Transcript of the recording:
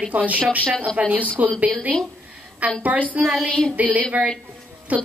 The construction of a new school building and personally delivered to